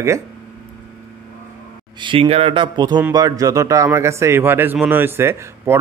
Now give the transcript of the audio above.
লাগে। সিঙ্গারাটা প্রথমবার যতটা আমার কাছে এভারেজ মনে হয়েছে,